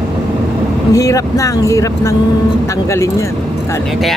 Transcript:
Ang hirap ng tanggalin yan. Kaya